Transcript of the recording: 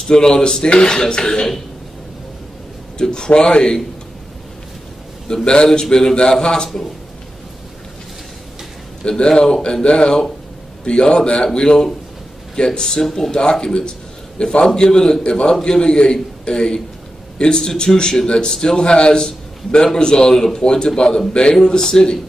Stood on a stage yesterday decrying the management of that hospital. And now, beyond that, we don't get simple documents. If I'm giving a institution that still has members on it appointed by the mayor of the city,